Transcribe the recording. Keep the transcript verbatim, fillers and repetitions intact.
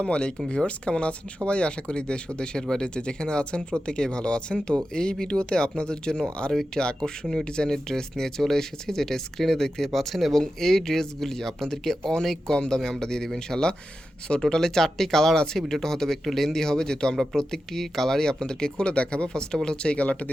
আসসালামু আলাইকুম ভিউয়ার্স, কেমন আছেন সবাই? আশা করি দেশ ও দেশের বাইরে যে যেখানে আছেন প্রত্যেকেই ভালো আছেন। তো এই ভিডিওতে আপনাদের জন্য আরও একটি আকর্ষণীয় ডিজাইনের ড্রেস নিয়ে চলে এসেছি, যেটা স্ক্রিনে দেখতে পাচ্ছেন, এবং এই ড্রেসগুলি আপনাদেরকে অনেক কম দামে আমরা দিয়ে দেবো ইনশাল্লাহ। সো টোটালি চারটি কালার আছে। ভিডিওটা হয়তো একটু লেন্দি হবে, যেহেতু আমরা প্রত্যেকটি কালারই আপনাদেরকে খুলে দেখাবো। First of all হচ্ছে এই কালারটা।